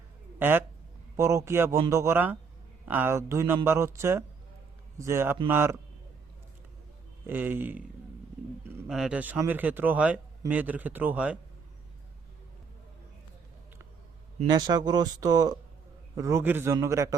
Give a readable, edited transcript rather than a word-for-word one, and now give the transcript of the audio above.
এক, পরকীয়া বন্ধ করা, আর 2 নম্বর হচ্ছে যে আপনার এই মানে এটা স্বামীর ক্ষেত্রেও হয়, মেয়েদের ক্ষেত্রেও হয়। নেশাগ্রস্ত রোগীর জন্য একটা।